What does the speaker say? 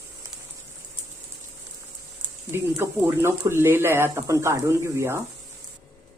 डिंक पूर्ण फुललेलं आहे, आता आपण काढून घेऊया.